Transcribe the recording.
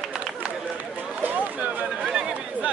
Olmuyor böyle. Öyle gibiyiz ha.